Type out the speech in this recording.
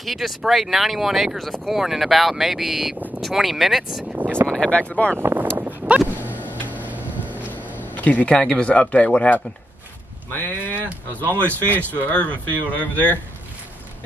He just sprayed 91 acres of corn in about maybe 20 minutes. Guess I'm gonna head back to the barn. Keith, you kind of give us an update. What happened? Man, I was almost finished with Irvin Field over there.